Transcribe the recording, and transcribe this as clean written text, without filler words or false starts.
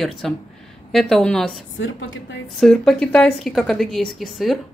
Перцем. Это у нас сыр по-китайски. Сыр по-китайски, как адыгейский сыр.